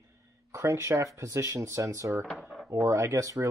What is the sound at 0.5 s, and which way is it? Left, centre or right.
A man's voice, right.